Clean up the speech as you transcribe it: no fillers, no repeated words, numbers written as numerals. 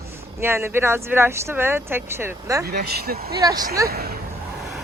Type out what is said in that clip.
Yani biraz virajlı ve tek şeritli. Virajlı. Virajlı.